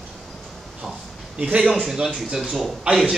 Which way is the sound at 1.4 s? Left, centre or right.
Right.